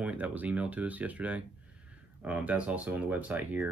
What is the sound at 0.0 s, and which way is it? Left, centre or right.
Speech, centre.